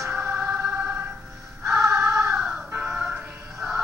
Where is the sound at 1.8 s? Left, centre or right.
Right.